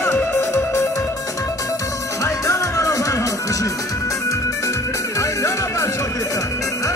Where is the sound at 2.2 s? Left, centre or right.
Left.